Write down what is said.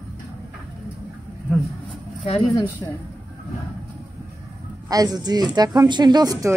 Ja, die sind schön. Also da kommt schön Luft durch.